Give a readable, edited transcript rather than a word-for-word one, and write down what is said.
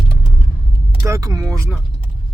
Так можна.